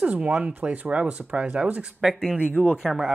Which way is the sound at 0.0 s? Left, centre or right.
Right.